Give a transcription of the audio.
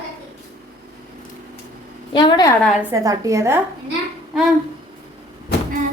എവിടെയാടാ അൽസ തട്ടിയത്? ആ.